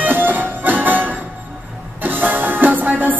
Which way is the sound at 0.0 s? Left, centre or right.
Right.